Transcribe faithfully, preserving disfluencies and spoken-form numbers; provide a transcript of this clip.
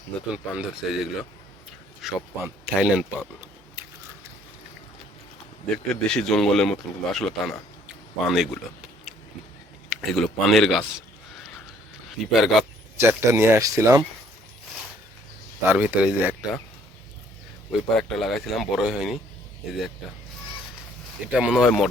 নতুন পান ধরছে, যেগুলো সব পান, থাইল্যান্ড পান। দেখতে দেশি জঙ্গলের মতন, কিন্তু আসলে তা না, পান এগুলো। এগুলো পানের গাছ। পিপার গাছ চারটা নিয়ে আসছিলাম, তার ভিতরে এই যে একটা, ওই পার একটা লাগাইছিলাম, বড়ই হয়নি। এই যে একটা, এটা মনে হয়।